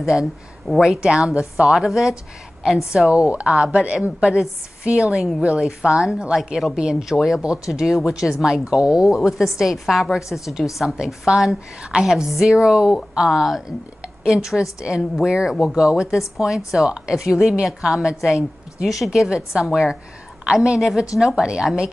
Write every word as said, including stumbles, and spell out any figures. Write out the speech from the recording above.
Than write down the thought of it. And so, uh, but, but it's feeling really fun. Like it'll be enjoyable to do, which is my goal with the State Fabrics, is to do something fun. I have zero uh, interest in where it will go at this point. So if you leave me a comment saying you should give it somewhere, I may give it to nobody. I may